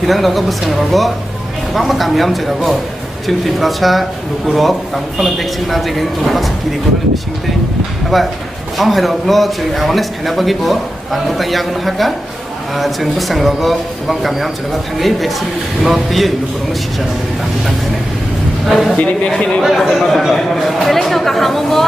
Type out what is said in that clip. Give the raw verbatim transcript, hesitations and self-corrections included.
Thinang rogo bwswng rogo kwbangma kami amchai rogo chini Tiprasa lukurok tabuk phano vaccine najakya wng tongo baksa kiri koroni bisingtwi eba amohai rokno chwng awareness khaina bagwi bo tang bwtang yago nahaka chwng bwswng rogo kwbang kami amchai rogo thangwi vaccine no twiwi lukurokno sicharwnani tang bwtang khainai. Tini vaccine ri ma tongkha. Belai no kaham omo.